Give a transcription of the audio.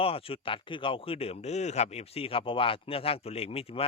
ชุดตัดคือเก่าคือเดิมเด้อครับ FC ครับ เพราะว่าแนวทางตัวเลขมีที่มา